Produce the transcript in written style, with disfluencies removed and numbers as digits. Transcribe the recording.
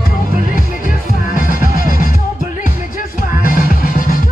Don't believe me, just watch. Don't believe me, just watch.